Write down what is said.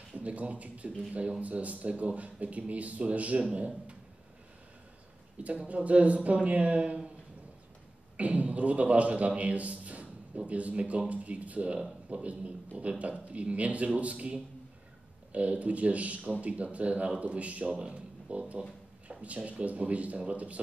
Pewne konflikty wynikające z tego, w jakim miejscu leżymy. I tak naprawdę zupełnie równoważny dla mnie jest, powiedzmy, konflikt, powiedzmy, powiem tak, i międzyludzki, tudzież konflikt na tle narodowościowym, bo to mi ciężko jest powiedzieć tak naprawdę, co.